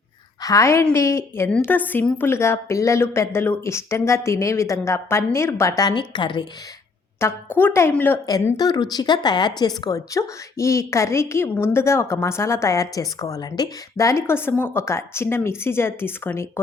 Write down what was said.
Hi అండి. ఎంత సింపుల్గా పిల్లలు పెద్దలు ఇష్టంగా తినే విధంగా పన్నీర్ బఠానీ కర్రీ తక్కువ టైంలో ఎంతో రుచిగా తయారు చేసుకోవచ్చు. ఈ కర్రీకి ముందుగా ఒక మసాలా తయారు చేసుకోవాలండి. దానికోసము ఒక చిన్న మిక్సీ జార్ తీసుకొని.